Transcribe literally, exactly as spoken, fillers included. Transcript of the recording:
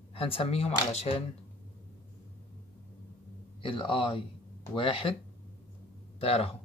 هنسميهم علشان ال I واحد تيار اهو.